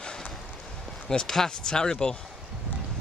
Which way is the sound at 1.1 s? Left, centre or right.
Centre.